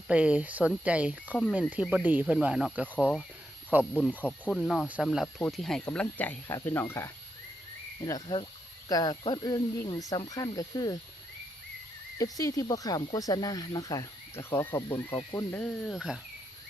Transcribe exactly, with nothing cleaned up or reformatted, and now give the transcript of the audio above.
ไปสนใจคอมเมนต์ที่บ่ดีเพิ่นว่าเนาะก็ขอขอบบุญขอบคุณเนาะสำหรับผู้ที่ให้กำลังใจค่ะ พี่น้องค่ะ นี่แหละครับก็ก่อนอื่นยิ่งสำคัญก็คือ FC ที่บ่ข้ามโฆษณาเนาะค่ะก็ขอขอบบุญขอบคุณเด้อค่ะ